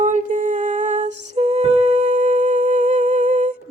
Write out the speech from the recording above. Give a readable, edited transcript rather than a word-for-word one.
Єси.